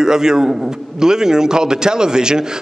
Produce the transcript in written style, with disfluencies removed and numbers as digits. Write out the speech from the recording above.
your living room called the television.